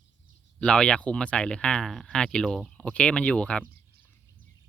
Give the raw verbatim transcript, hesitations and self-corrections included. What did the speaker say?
เรายาคุมมาใส่เลยห้าห้ากิโลโอเคมันอยู่ครับ